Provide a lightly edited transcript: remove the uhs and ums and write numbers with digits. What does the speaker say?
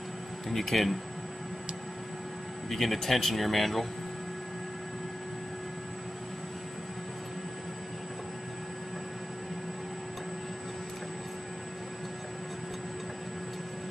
And you can begin to tension your mandrel.